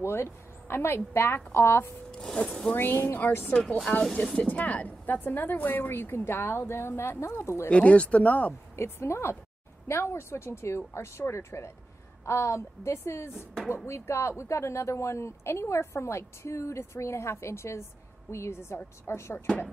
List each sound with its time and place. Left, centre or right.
0.0 s speech: left
2.0 s speech: centre
2.7 s speech: left
3.6 s speech: centre
4.4 s a woman's voice: left
7.7 s speech: centre
8.7 s a woman's voice: left